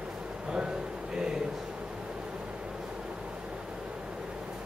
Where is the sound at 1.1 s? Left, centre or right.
Centre.